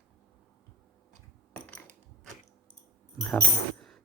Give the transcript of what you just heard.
ครับ